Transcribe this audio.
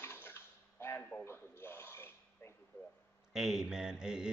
And bowlers as well. So thank you for that. Hey, man,